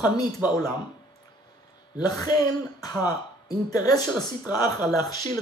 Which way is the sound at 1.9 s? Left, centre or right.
Centre.